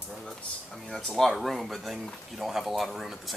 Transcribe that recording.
That's, I mean, that's a lot of room, but then you don't have a lot of room at the same